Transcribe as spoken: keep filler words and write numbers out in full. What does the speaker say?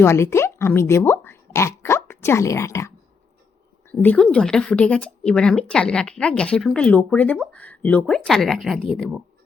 জলেতে আমি দেব এক কাপ চালের আটা। দেখুন জলটা ফুটে গেছে। এবার আমি চালের আটাটা গ্যাসের ফ্লেমটা লো করে দেবো, লো করে চালের আটাটা দিয়ে দেবো।